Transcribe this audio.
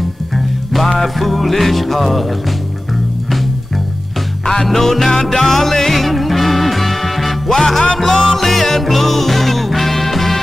My foolish heart. I know now, darling, why I'm lonely and blue.